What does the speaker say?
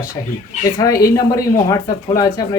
রাজশাহী। এছাড়া এই নাম্বারে ইমো হোয়াটসঅ্যাপ খোলা আছে, আপনার।